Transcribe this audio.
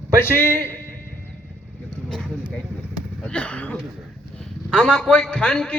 પછી આમાં કોઈ ખાનગી.